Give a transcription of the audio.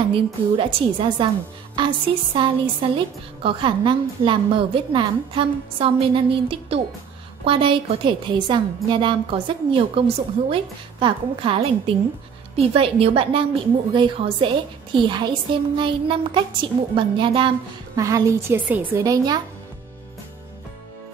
Nghiên cứu đã chỉ ra rằng axit salicylic có khả năng làm mờ vết nám thâm do melanin tích tụ. Qua đây có thể thấy rằng nha đam có rất nhiều công dụng hữu ích và cũng khá lành tính. Vì vậy nếu bạn đang bị mụn gây khó dễ thì hãy xem ngay 5 cách trị mụn bằng nha đam mà Harley chia sẻ dưới đây nhé.